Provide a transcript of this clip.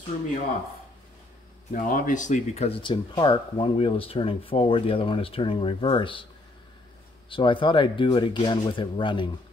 Threw me off. Now obviously because it's in park, one wheel is turning forward, the other one is turning reverse. So I thought I'd do it again with it running.